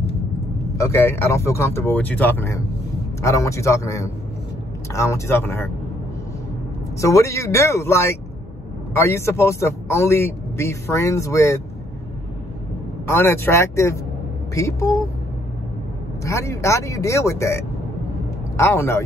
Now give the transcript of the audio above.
Okay, I don't feel comfortable with you talking to him. I don't want you talking to him. I don't want you talking to her. So what do you do? Like, are you supposed to only be friends with unattractive people? How do you deal with that? I don't know.